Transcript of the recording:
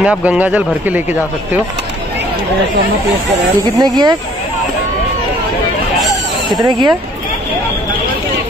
आप गंगा जल भर के लेके जा सकते हो। ये कितने की है? कितने की है?